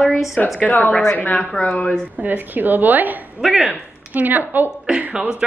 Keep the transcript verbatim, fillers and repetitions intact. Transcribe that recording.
So it's good for Got all the right breastfeeding. macros. Look at this cute little boy. Look at him. Hanging out. Oh. I almost dropped.